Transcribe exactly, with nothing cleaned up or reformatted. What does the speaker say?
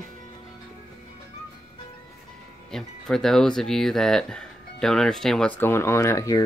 And for those of you that don't understand what's going on out here,